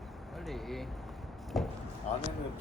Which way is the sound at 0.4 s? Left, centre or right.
Centre.